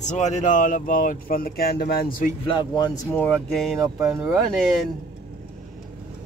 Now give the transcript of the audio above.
That's what it all about from the Candyman Sweet Vlog once more again, up and running.